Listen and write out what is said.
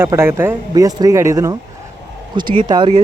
ಆಗುತ್ತೆ. BS3 ಗಾಡಿ ಇದನ್ನು. ಕುಷ್ಟಗಿ, ತಾವರೆಗೆ.